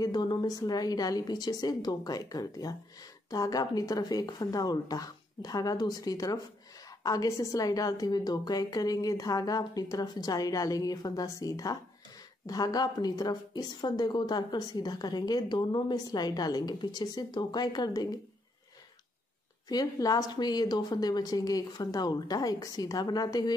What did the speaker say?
दोनों में सिलाई डाली, पीछे से 2 का एक कर दिया। धागा अपनी तरफ एक फंदा उल्टा, धागा दूसरी तरफ आगे से सिलाई डालते हुए 2 का एक करेंगे। धागा अपनी तरफ जाली डालेंगे, फंदा सीधा, धागा अपनी तरफ इस फंदे को उतारकर सीधा करेंगे, दोनों में सिलाई डालेंगे, पीछे से 2 का एक कर देंगे। फिर लास्ट में ये 2 फंदे बचेंगे, एक फंदा उल्टा एक सीधा बनाते हुए।